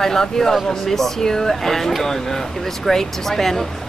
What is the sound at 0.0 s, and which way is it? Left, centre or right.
Speech, centre.